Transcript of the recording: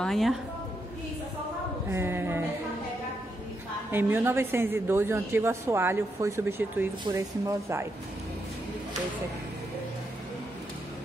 Em 1912, o antigo assoalho foi substituído por esse mosaico. Esse aqui.